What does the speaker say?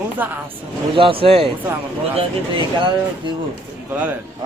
মোজা আছে। মোজা আছে। মোজা আমার মোজা কিন্তু এই কালারের দিব। কালারের।